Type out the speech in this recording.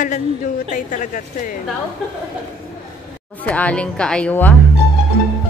Landutay talaga to eh. Si Aling Kaaywa.